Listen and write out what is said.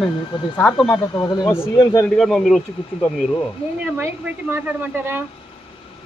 కొద్దిగా సార్తో మాట్లాడితే వదిలేదు. సీఎం సార్ ఇంటికాడ మీరు వచ్చి కూర్చుంటారు మీరు. నేను మైక్ పెట్టి మాట్లాడమంటారా?